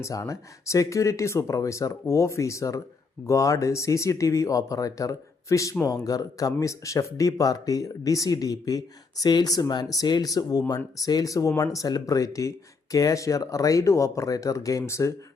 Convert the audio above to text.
ആണ്. Security supervisor, officer, guard, CCTV operator, fish monger, commis, chef de partie, DCDP, salesman, sales woman, sales woman celebrity, cashier, ride operator, games.